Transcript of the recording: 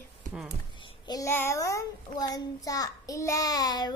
11 ones are 11.